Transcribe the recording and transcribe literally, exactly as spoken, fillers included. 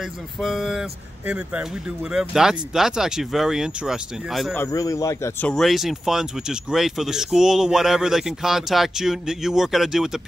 Raising funds, anything. We do whatever you need. That's that's actually very interesting. I, Yes, sir. I really like that. So raising funds, which is great for the Yes. school or whatever, they Yes. can contact you. You work out a deal with the